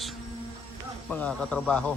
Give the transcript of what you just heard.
Mga katrabaho.